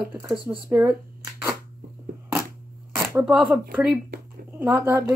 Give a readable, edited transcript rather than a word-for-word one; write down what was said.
Like the Christmas spirit. Rip off a pretty, not that big.